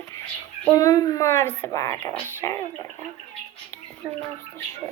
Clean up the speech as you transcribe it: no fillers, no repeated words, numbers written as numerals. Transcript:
Bunun mavisi var arkadaşlar. Böyle. Bunun mavisi de şöyle.